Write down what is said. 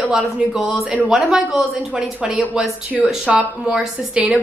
A lot of new goals, and one of my goals in 2020 was to shop more sustainably.